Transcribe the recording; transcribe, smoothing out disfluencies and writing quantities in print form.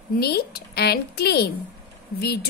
Neat and clean. We